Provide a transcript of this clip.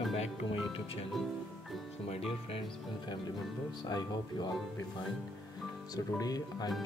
Welcome back to my YouTube channel. So my dear friends and family members, I hope you all will be fine. So today I'm